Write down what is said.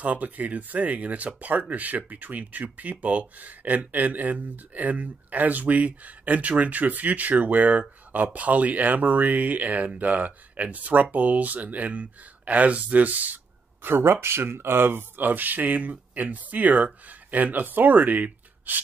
Complicated thing, and it's a partnership between two people. And as we enter into a future where polyamory and thruples and as this corruption of shame and fear and authority.